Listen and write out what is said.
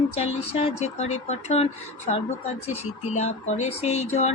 চালিসা যে করে পঠন, সর্বকার্যে সিদ্ধি লাভ করে সেই জন।